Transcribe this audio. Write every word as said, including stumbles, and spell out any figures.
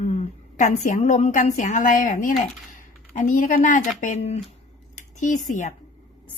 กันเสียงลมกันเสียงอะไรแบบนี้แหละ อันนี้ก็น่าจะเป็น ที่เสียบ